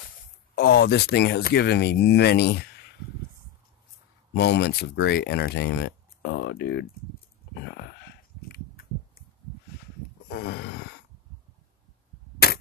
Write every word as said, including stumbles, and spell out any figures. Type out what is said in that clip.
Oh, this thing has given me many moments of great entertainment. Oh, dude.